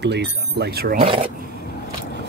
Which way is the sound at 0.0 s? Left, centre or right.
Right.